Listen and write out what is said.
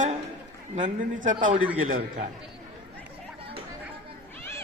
नंदिनीच्या तावडीत गेल्यावर काय?